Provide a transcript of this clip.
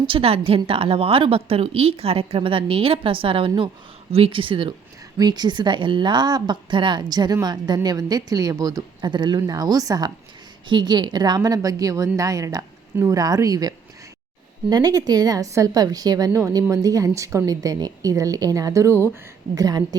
ಪ್ರಪಂಚದಾದ್ಯಂತ ಹಲವಾರು ಭಕ್ತರು ಈ ಕಾರ್ಯಕ್ರಮದ ನೇರ ಪ್ರಸಾರವನ್ನು ವೀಕ್ಷಿಸಿದರು. ವೀಕ್ಷಿಸಿದ ಎಲ್ಲ ಭಕ್ತರ ಜನ್ಮ ಧನ್ಯವೆಂದೇ ತಿಳಿಯಬಹುದು. ಅದರಲ್ಲೂ ನಾವು ಸಹ. ಹೀಗೆ ರಾಮನ ಬಗ್ಗೆ ಒಂದಾ ಎರಡ ನೂರಾರು ಇವೆ. ನನಗೆ ತಿಳಿದ ಸ್ವಲ್ಪ ವಿಷಯವನ್ನು ನಿಮ್ಮೊಂದಿಗೆ ಹಂಚಿಕೊಂಡಿದ್ದೇನೆ. ಇದರಲ್ಲಿ ಏನಾದರೂ ಭ್ರಾಂತಿ.